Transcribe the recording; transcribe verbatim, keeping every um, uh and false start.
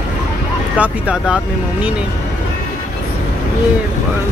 काफ़ी तादाद में मोमिनीन है। ये।